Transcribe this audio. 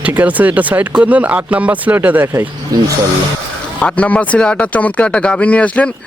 ঠিক আছে, এটা সাইড করে দেন। 8 নাম্বার ছিল, এটা দেখাই। ইনশাল্লাহ। 8 নাম্বার ছিল একটা চমৎকার একটা গাভী নিয়ে আসলেন।